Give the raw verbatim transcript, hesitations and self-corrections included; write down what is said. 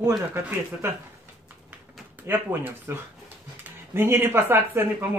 Коля, капец, это... Я понял все. Мені липосакция не поможет.